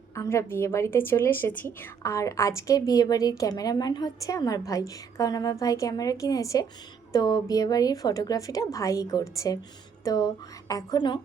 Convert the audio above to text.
আমরা বিয়েবাড়িতে চলে এসেছি। আর আজকে বিয়েবাড়ির ক্যামেরাম্যান হচ্ছে আমার ভাই, কারণ আমার ভাই ক্যামেরা কিনেছে, তো বিয়েবাড়ির ফটোগ্রাফিটা ভাইই করছে। তো এখনও।